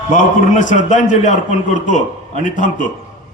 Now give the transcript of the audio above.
भावपूर्ण श्रद्धांजली अर्पण करतो आणि थांबतो.